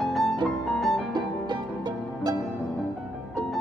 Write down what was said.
(no speech)